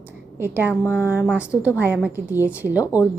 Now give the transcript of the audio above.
এটা আমার মাসতুতো ভাই আমাকে দিয়েছিল ওর।